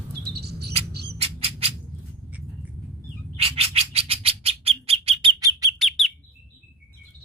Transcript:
(no speech)